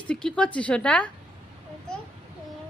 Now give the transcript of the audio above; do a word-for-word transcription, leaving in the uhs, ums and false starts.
তুই কি করছিস ওটা?